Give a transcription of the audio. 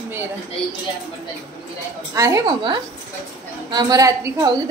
मेरा आहे मामा. हा, मग रात्री खाऊ दे.